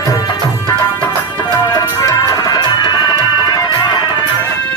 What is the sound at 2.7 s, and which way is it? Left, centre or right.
Music, left.